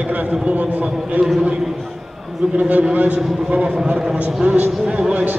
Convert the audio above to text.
Hij krijgt de bloemen van Evelien. We kunnen even wijzen op het programma van Harkemase Boys. Volgende week.